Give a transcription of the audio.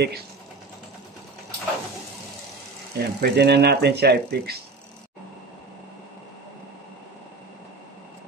Ayan, pwede na natin siya i-fix.